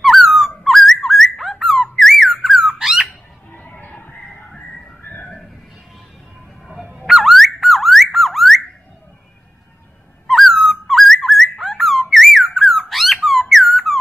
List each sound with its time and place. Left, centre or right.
0.0 s a sound: centre
3.1 s bird: left
4.5 s music: centre
5.0 s a sound: left
6.7 s fowl: centre
7.0 s car alarm: centre
10.2 s whistling: centre